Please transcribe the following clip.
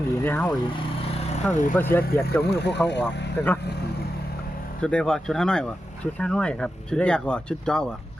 ดีในเฮาอีก เฮาอีกบ่เสียเปรียบเจ้ามือพวกเขาออกจักหน่อย ชุดใดพอ ชุดฮานอยวะ ชุดฮานอยครับ ชุดแยกวะ ชุดเจาะวะ